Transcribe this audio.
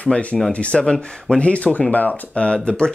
From 1897, when he's talking about the British.